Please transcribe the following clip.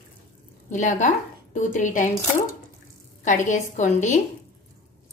ఇలాగా 2-3 టైమ్స్ కడిగేసుకోండి.